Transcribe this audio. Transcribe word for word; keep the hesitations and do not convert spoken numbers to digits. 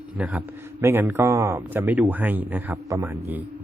นะครับ ไม่งั้นก็จะไม่ดูให้นะครับ ประมาณนี้